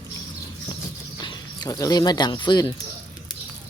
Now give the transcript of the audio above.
ข้อยก็เลยมาดังฟืน